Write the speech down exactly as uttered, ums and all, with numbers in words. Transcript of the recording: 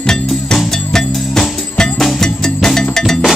(no speech)